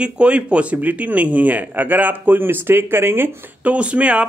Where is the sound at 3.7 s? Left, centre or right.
Right.